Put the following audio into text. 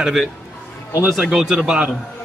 Out of it, unless I go to the bottom.